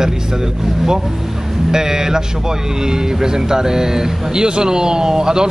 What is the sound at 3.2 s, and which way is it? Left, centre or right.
Speech, right.